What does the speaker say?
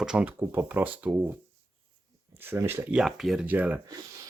początku po prostu sobie myślę, ja pierdzielę.